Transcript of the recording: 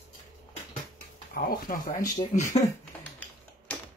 Auch noch reinstecken.